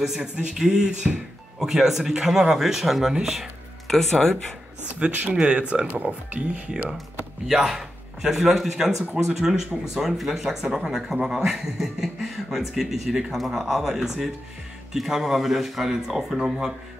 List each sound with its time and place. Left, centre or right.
0.0 s speech: centre
3.8 s speech: centre
4.8 s speech: right
7.4 s speech: centre